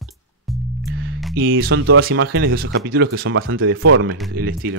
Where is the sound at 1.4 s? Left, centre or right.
Right.